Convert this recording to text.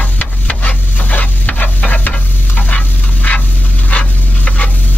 (no speech)